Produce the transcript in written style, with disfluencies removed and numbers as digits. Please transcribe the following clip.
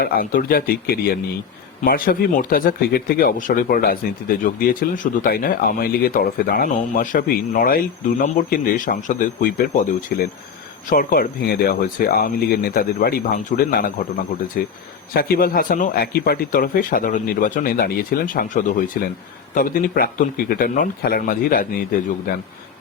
আন্তর্জাতিক কেরিয়ার নিয়েই। মাশরাফি মোর্তাজা ক্রিকেট থেকে অবসরের পর রাজনীতিতে যোগ দিয়েছিলেন। শুধু তাই নয়, আওয়ামী লীগের তরফে দাঁড়ানো মাশরাফি নড়াইল ২ নম্বর কেন্দ্রে সাংসদের হুইপের পদেও ছিলেন। সরকার ভেঙে দেওয়া হয়েছে। আওয়ামী লীগের নেতাদের বাড়ি ভাঙচুরের নানা ঘটনা ঘটেছে। সাকিব আল হাসানও একই পার্টির তরফে সাধারণ নির্বাচনে দাঁড়িয়েছিলেন, সাংসদও হয়েছিলেন। তবে তিনি প্রাক্তন ক্রিকেটার নন, খেলার মাঝেই রাজনীতিতে যোগ দেন।